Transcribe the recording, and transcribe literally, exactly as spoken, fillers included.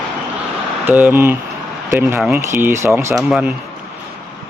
เติมเต็มถังขี่ สองสาม วัน